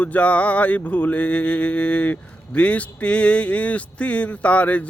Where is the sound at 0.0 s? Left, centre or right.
Centre.